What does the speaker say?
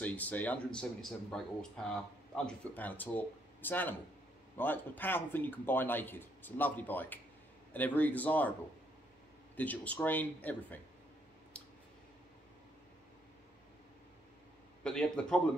Cc, 177 brake horsepower, 100 foot-pound of torque. It's an animal, right? It's a powerful thing you can buy naked. It's a lovely bike, and they're really desirable. Digital screen, everything. But the problem